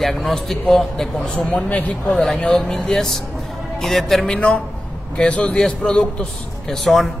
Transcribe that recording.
Diagnóstico de consumo en México del año 2010 y determinó que esos 10 productos, que son